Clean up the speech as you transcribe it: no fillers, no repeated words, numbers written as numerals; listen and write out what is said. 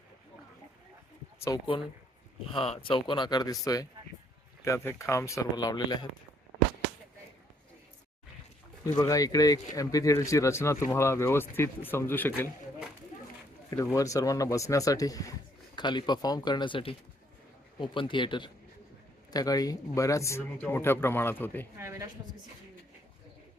चौकोन, हा चौकोन आकार दिसतोय, त्यात हे खांब सर्व लावलेले आहेत. हे बघा, इकडे एक एम्पी थिएटरची रचना तुम्हाला व्यवस्थित समजू शकेल. इकडे वर सर्वांना बसण्यासाठी, खाली परफॉर्म करण्यासाठी ओपन थिएटर त्या काळी बऱ्याच मोठ्या प्रमाणात होते.